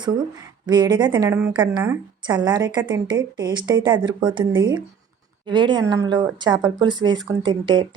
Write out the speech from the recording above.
వేడిగా తినడం కన్నా చల్లారాక తింటే టేస్ట్ అయితే అదిరిపోతుంది. వేడి అన్నంలో చేపల పులుసు వేసుకుని తింటే.